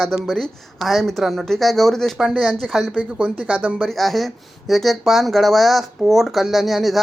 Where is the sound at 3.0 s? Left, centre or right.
Centre.